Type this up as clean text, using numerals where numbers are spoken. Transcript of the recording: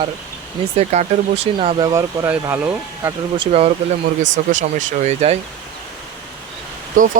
নিচে কাঠের বসি না ব্যবহার করাই ভালো। কাঠের বসি ব্যবহার করলে মুরগির চোখে সমস্যা হয়ে যায়। তো।